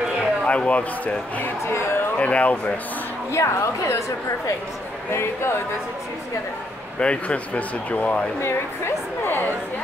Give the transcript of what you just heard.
I love Stitch. You do? And Elvis. Yeah, okay, those are perfect. There you go. Those are two together. Merry Christmas in July. Merry Christmas. Yeah.